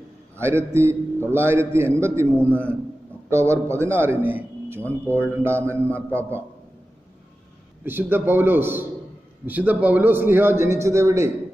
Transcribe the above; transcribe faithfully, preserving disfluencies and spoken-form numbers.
ആയിരത്തി തൊള്ളായിരത്തി എൺപത്തി മൂന്ന് ഒക്ടോബർ പതിനാറിന് ജോൺ പോൾ രണ്ടാമൻ മാർപ്പാപ്പ. വിശുദ്ധ പൗലോസ്. വിശുദ്ധ പൗലോസ് ശ്ലീഹ ജനിച്ചതെവിടെ?